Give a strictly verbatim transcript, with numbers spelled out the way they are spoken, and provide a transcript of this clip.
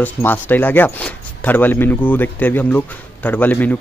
Smart style आ गया। Third वाले मेनू को देखते हैं अभी हम लोग। थर्ड वाले मेनू।